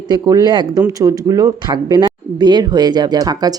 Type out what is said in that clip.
এতে করলে একদম চোচগুলো থাকবে না, বের হয়ে যাবে। ছাঁকা।